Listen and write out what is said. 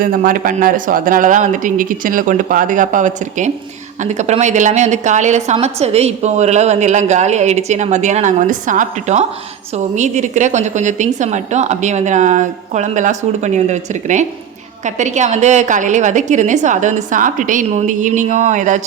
இந்த மாதிரி பண்ணார். ஸோ அதனால தான் வந்துட்டு இங்கே கிச்சனில் கொண்டு பாதுகாப்பாக வச்சுருக்கேன். அதுக்கப்புறமா இது எல்லாமே வந்து காலையில் சமைச்சது. இப்போ ஓரளவு வந்து எல்லாம் காலி ஆகிடுச்சு. ஏன்னா மத்தியானம் நாங்கள் வந்து சாப்பிட்டுட்டோம். ஸோ மீதி இருக்கிற கொஞ்சம் கொஞ்சம் திங்ஸை மட்டும் அப்படியே வந்து நான் குழம்பெல்லாம் சூடு பண்ணி வந்து வச்சுருக்கிறேன். கத்திரிக்காய் வந்து காலையிலே வதக்கியிருந்தேன். ஸோ அதை வந்து சாப்பிட்டுட்டேன். இனிமேல் வந்து ஈவினிங்கும் ஏதாச்சும்.